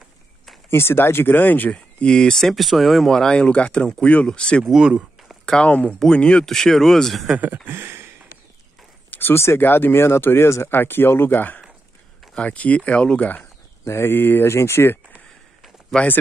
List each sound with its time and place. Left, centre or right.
0.7 s speech: left; by 7.2 s centre
7.3 s speech: right
9.1 s speech: left
13.8 s speech: left
14.5 s speech: left
15.9 s speech: centre